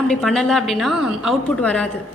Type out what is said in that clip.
அப்படி பண்ணலை அப்படின்னா அவுட்புட் வராது.